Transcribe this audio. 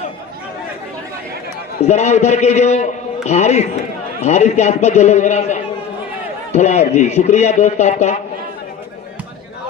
जरा उधर के जो हारिस के आसपास जो लोग जरा थोड़ा और जी, शुक्रिया दोस्त आपका।